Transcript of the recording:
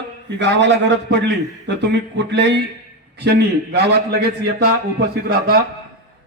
की गावाला गरज पडली तर तुम्ही कुठल्याही क्षणी गावात लगेच येता, उपस्थित राहता.